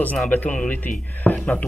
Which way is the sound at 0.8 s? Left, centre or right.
Left.